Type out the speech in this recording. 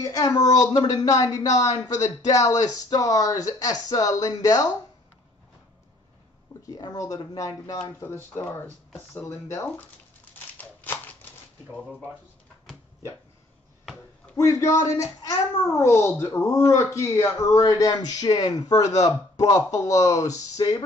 Emerald, number to 99 for the Dallas Stars, Esa Lindell. Rookie Emerald out of 99 for the Stars, Esa Lindell. Take all those boxes? Yep. We've got an Emerald rookie redemption for the Buffalo Sabres.